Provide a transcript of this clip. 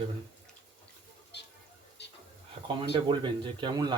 দেবেন আর কমেন্টে বলবেন যে কেমন।